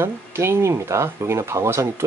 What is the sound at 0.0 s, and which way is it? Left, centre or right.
Speech, right.